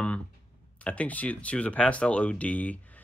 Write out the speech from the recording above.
I think she was a pastel OD.